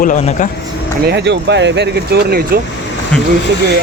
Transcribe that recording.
बोलावं नका. आणि ह्याच्या बॅरिगेडच्या वर न्यायचो सगळे.